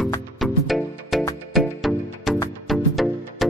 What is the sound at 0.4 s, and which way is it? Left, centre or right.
Music, centre.